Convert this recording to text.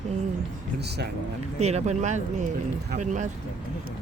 เพิ่นสร้าง นี่ละเพิ่นมานี่เพิ่นมา